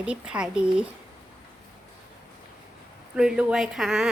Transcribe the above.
ดิบขายดี รวยๆค่ะ